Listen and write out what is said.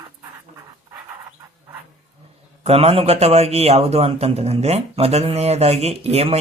ಕ್ರಮಾನುಗತವಾಗಿ ಯಾವುದು ಅಂತಂತಂದ್ರೆ, ಮೊದಲನೆಯದಾಗಿ ಎ.